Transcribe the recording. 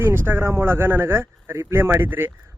Instagram ಒಳಗೆ ನನಗೆ reply ಮಾಡಿದ್ರಿ.